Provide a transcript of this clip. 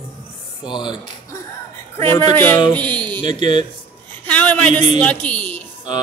Fuck. Cramorant V. Nickit. How am I this lucky?